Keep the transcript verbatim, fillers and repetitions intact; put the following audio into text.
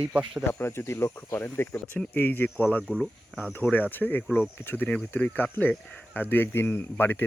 এই পাশটাতে আপনারা যদি লক্ষ্য করেন দেখতে পাচ্ছেন এই যে কলাগুলো আহ, ধরে আছে, এগুলো কিছুদিনের ভিতরেই কাটলে আহ, দু একদিন বাড়িতে।